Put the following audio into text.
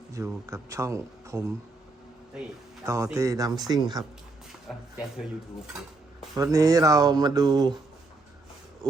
อยู่กับช่องผม ต่อเต้ดัมซิ่งครับ แกเธอ YouTube วันนี้เรามาดู